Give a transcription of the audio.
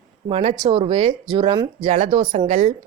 மனச்சோர்வு, ஜுரம், ஜலதோஷங்கள்.